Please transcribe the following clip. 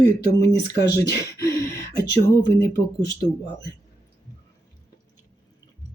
То мені скажуть, а чого ви не покуштували?